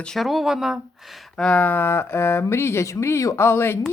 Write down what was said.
Зачарована, мріять мрію, але ні.